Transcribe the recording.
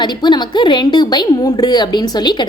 மதிப்பு நமக்கு 2/3 அப்படின்னு சொல்லி.